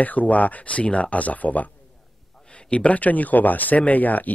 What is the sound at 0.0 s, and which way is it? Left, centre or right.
Speech, left.